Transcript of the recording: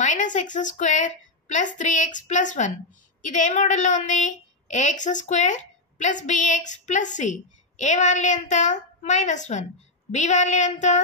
Minus x square plus 3x plus 1. ఇది ఏ మోడల్లో ఉంది? Ax square plus bx plus c. A value ఎంత? -1. B value ఎంత?